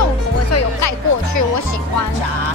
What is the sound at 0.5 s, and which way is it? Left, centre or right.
Music, left.